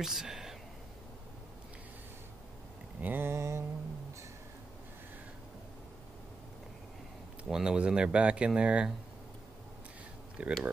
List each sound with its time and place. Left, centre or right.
0.0 s speech: centre
3.0 s a sound: right
7.4 s speech: centre
10.4 s speech: centre